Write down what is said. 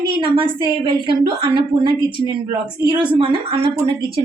నమస్తే, welcome to Annapurna kitchen and blogs. ఈరోజు మనం అన్నపూర్ణ కిచెన్.